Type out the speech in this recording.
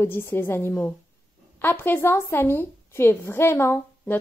Applaudissent les animaux. À présent, Samy, tu es vraiment notre